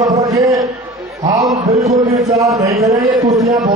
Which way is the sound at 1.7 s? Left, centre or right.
Right.